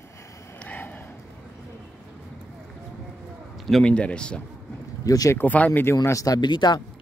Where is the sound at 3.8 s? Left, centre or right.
Centre.